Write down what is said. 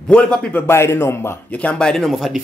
Whole heap of people buy the number. You can buy the number for different.